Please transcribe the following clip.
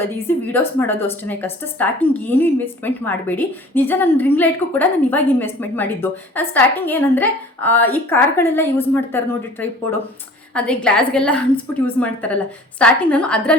Easy, videos ಮಾಡೋದು ಅಷ್ಟೇ ಕಷ್ಟ. ಸ್ಟಾರ್ಟಿಂಗ್ ಏನು ಇನ್ವೆಸ್ಟ್ಮೆಂಟ್ ಮಾಡಬೇಡಿ. ನಿಜ, ನನ್ನ ರಿಂಗ್ ಲೈಟ್ಗೂ ಕೂಡ ನಾನು ಇವಾಗ ಇನ್ವೆಸ್ಟ್ಮೆಂಟ್ ಮಾಡಿದ್ದು. ನಾನು ಸ್ಟಾರ್ಟಿಂಗ್ ಏನಂದರೆ, ಈ ಕಾರ್ಗಳೆಲ್ಲ ಯೂಸ್ ಮಾಡ್ತಾರೆ ನೋಡಿ ಟ್ರೈಪೋಡು, ಅಂದರೆ ಗ್ಲಾಸ್ಗೆಲ್ಲ ಅಂಟಿಸ್ಬಿಟ್ಟು ಯೂಸ್ ಮಾಡ್ತಾರಲ್ಲ, ಸ್ಟಾರ್ಟಿಂಗ್ ನಾನು ಅದರಲ್ಲಿ.